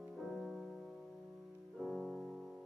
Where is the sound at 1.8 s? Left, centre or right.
Centre.